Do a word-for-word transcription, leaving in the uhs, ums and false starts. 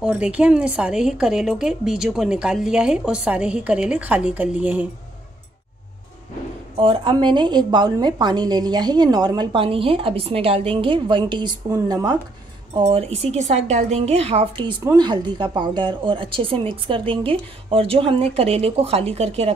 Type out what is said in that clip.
और देखिए हमने सारे ही करेलों के बीजों को निकाल लिया है और सारे ही करेले खाली कर लिए हैं। और अब मैंने एक बाउल में पानी ले लिया है, ये नॉर्मल पानी है। अब इसमें डाल देंगे वन टीस्पून नमक और इसी के साथ डाल देंगे हाफ टी स्पून हल्दी का पाउडर और अच्छे से मिक्स कर देंगे। और जो हमने करेले को खाली करके रखा।